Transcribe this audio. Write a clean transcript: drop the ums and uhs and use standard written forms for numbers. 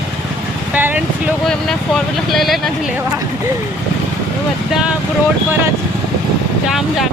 Parents લોકો એમને four wheeler લઈ લઈને જ લેવા, બધા રોડ પર જ જામ જામ.